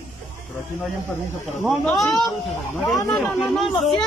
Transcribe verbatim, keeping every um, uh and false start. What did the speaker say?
Pero aquí no hay un permiso para... No, no, sí. No, no, no, no, no, no.